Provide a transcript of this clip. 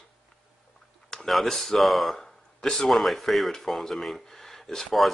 Now this is one of my favorite phones. I mean, as far as